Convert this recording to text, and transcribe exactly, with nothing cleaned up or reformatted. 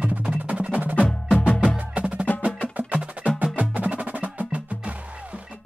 (no speech)